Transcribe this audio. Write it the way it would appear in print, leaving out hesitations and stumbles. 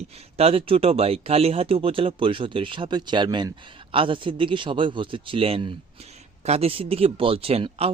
তাদের ছোট ভাই কালিহাতী উপজেলা পরিষদের সাবেক চেয়ারম্যান আজাদ সিদ্দিকী সবাই উপস্থিত ছিলেন। কাদের সিদ্দিকী বলছেন,